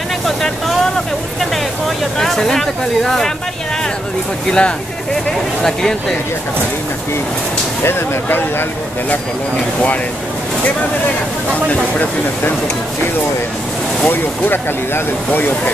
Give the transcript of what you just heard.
Van a encontrar todo lo que busquen de pollo, todo, excelente calidad. Gran variedad. Ya lo dijo aquí la cliente. Catalina aquí en el Mercado Hidalgo de la Colonia Juárez. ¿Qué más, donde le ofrece un extenso surtido en pollo, pura calidad del pollo.